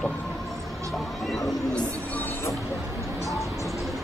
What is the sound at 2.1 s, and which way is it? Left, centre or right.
Music, left.